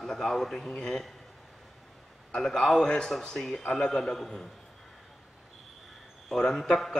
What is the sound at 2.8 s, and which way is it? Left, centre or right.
A man's voice, centre.